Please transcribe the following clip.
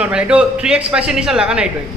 Normal. Etu 3X spicy nisina laga nai etu.